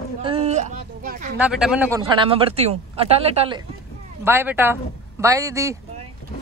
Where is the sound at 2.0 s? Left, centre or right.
Centre.